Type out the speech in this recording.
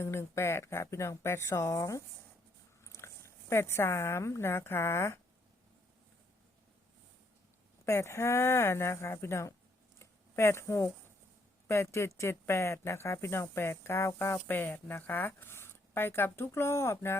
118 ค่ะ พี่น้อง 82 83 นะคะ 85 นะคะ พี่น้อง 86 87 78 นะคะ พี่น้อง 89 98 นะคะ ไปกับทุกรอบนะ